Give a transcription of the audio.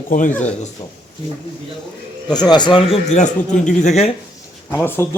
কমে গেছে দোস্ত। দর্শক আসসালামু আলাইকুম, দিনাজপুর 20 টিভি থেকে আমরা 14।